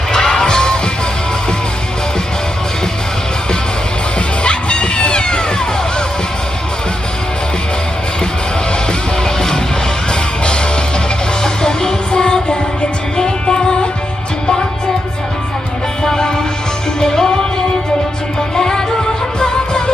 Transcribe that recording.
어떤 인사가 괜찮을까 천 번쯤 상상해봤어. 근데 오늘도 천 번 나도 한 번.